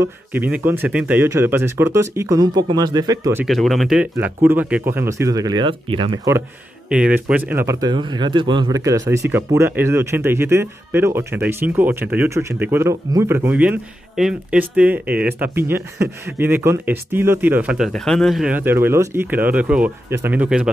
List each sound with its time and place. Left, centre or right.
0.0 s speech: centre
3.4 s speech: centre; by 6.1 s right
6.9 s speech: centre